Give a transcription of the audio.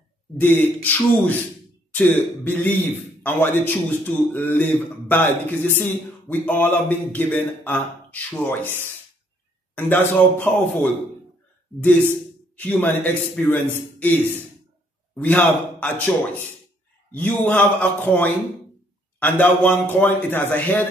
they choose to believe and what they choose to live by. Because you see, we all have been given a choice. And that's how powerful this human experience is. We have a choice. You have a coin, and that one coin, it has a head.